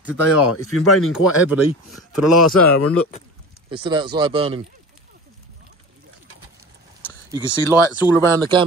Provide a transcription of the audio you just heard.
They are. It's been raining quite heavily for the last hour, and look, they're still outside burning. You can see lights all around the camp.